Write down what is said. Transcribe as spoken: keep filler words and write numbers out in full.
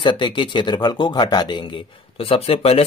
सतह के क्षेत्रफल को घटा देंगे। तो सबसे पहले।